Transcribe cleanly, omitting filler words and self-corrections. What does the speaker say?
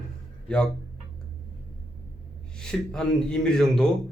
약 10, 한 2mm 정도.